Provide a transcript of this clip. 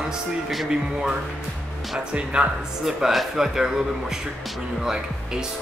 Honestly, they're gonna be more, I'd say not, but I feel like they're a little bit more strict when you're like a